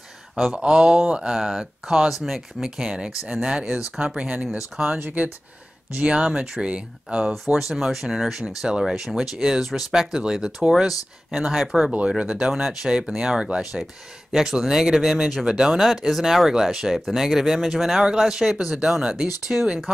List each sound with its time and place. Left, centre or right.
0.6 s speech: centre
6.0 s speech: centre
7.5 s speech: centre